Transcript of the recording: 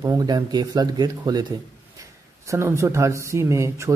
Pong dam के flood gate खोले थे। सन 1988 में।